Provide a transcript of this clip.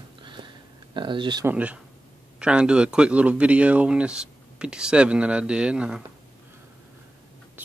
I was just wanting to try and do a quick little video on this 57 that I did. It's